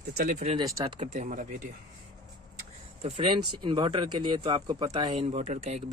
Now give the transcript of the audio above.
तो चलिए friend start करते हैं हमारा वीडियो। तो फ्रेंड्स इन्वर्टर के लिए तो आपको पता है इन्वर्टर का एक।